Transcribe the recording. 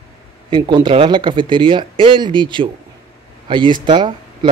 Encontrarás la cafetería El Dicho. Ahí está la